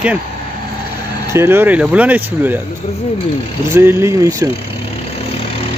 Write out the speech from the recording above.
Lekin kelaveringlar. Bular nechi pul bo'lyapti? 150 ming. 150 ming so'm.